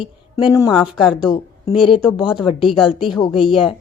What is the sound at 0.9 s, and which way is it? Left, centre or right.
A woman's voice, centre.